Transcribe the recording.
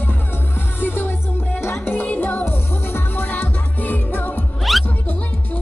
Si tú es hombre latino, ponme enamorar latino. Fuego lento.